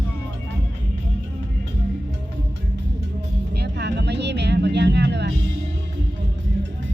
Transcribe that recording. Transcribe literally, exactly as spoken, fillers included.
แม่พากันมายี่แม่บางอย่างงามเลยว่ะ